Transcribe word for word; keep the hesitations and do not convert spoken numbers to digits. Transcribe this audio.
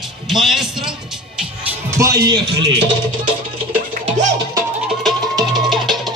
Маэстро, поехали!